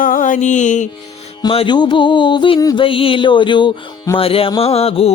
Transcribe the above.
മരുഭൂവിൻ വെയിലൊരു മരമാകൂ.